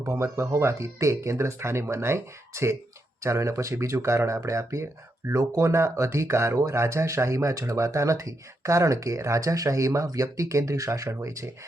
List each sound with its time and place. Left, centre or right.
0.0 s speech: right